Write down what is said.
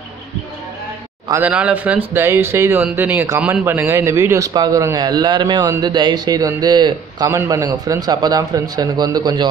அதனால் ஃப்ரெண்ட்ஸ், தயவுசெய்து வந்து நீங்கள் கமெண்ட் பண்ணுங்கள். இந்த வீடியோஸ் பார்க்குறவங்க எல்லாருமே வந்து தயவுசெய்து வந்து கமெண்ட் பண்ணுங்கள் ஃப்ரெண்ட்ஸ். அப்போ தான் ஃப்ரெண்ட்ஸ் எனக்கு வந்து கொஞ்சம்.